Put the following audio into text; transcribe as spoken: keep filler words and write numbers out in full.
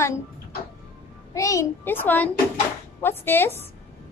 Rain, this one. What's this?